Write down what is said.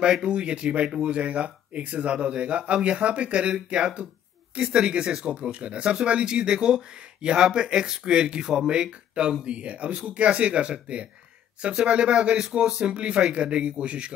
2, ये 3/2 हो जाएगा, एक से ज्यादा हो जाएगा। अब यहाँ पे करें क्या, तो किस तरीके से इसको अप्रोच करना है। सबसे पहली चीज देखो, यहाँ पे एक्स स्क्वायर की फॉर्म में एक टर्म दी है। अब इसको कैसे कर सकते हैं, सबसे पहले मैं अगर इसको सिंप्लीफाई करने की कोशिश